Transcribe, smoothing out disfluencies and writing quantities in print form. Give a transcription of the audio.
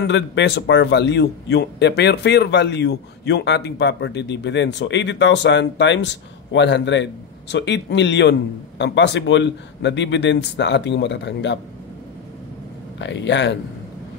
100 peso par value, yung fair value yung ating property dividend. So 80,000 times 100. So 8 million ang possible na dividends na ating matatanggap. Ayan.